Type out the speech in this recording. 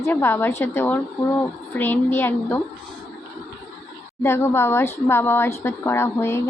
বাবার সাথে ওর পুরো ফ্রেন্ডলি একদম। দেখো বাবা আশীর্বাদ করা হয়ে।